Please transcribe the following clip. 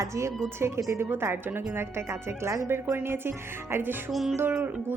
সাজিয়ে গুছিয়ে খেতে দেবো, তার জন্য কিন্তু একটা কাঁচের গ্লাস বের করে নিয়েছি। আর এই যে সুন্দর।